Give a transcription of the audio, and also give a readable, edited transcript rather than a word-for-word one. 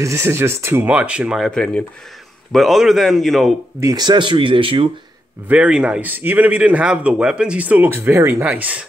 This is just too much, in my opinion. But other than, you know, the accessories issue, very nice. Even if he didn't have the weapons, he still looks very nice.